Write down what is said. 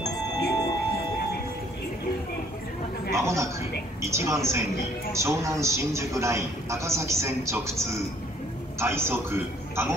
まもなく1番線に湘南新宿ライン高崎線直通快速。